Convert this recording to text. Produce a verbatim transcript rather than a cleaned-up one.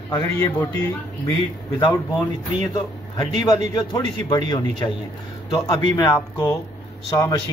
अगर ये बोटी meet without bone इतनी है तो हड्डी वाली जो है थोड़ी सी बड़ी होनी चाहिए। तो अभी मैं आपको सॉ मशीन।